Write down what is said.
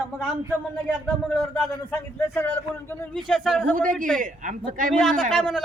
मग आमचं म्हणणं की एकदा मंगळवार दादानं सांगितलं, सगळ्याला बोलून घेऊन विषय सगळ्या होऊ दे की, आमचं काय म्हणणं नाही. काय म्हणायला.